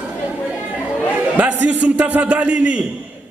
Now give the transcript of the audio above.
Basi nsumtafadhalini.